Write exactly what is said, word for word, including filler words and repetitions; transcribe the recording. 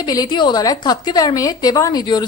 Belediye olarak katkı vermeye devam ediyoruz.